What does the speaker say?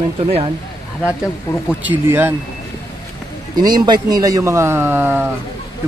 Ito na yan, lahat yan, puro kutsilyo yan. Ini-invite nila yung mga